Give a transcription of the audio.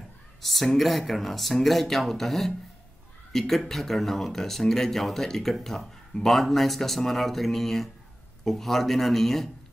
संग्रह करना, संग्रह क्या होता है? इकट्ठा करना होता है। संग्रह क्या होता है? इकट्ठा। बांटना इसका समानार्थक नहीं है, उपहार देना नहीं है।